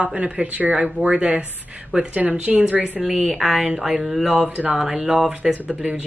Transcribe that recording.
In a picture, I wore this with denim jeans recently and I loved it on. I loved this with the blue